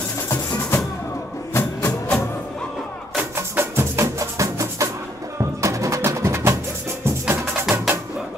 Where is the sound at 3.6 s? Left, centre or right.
Right.